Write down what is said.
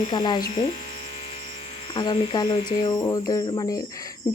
কাল আসবে। আগামীকাল ওই যে ওদের মানে।